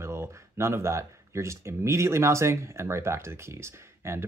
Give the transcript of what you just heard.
Middle, none of that. You're just immediately mousing and right back to the keys. And